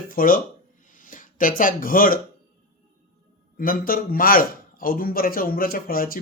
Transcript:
फळं, त्याचा घड, नंतर माळ, औदुंबराच्या उंबराच्या फळाची.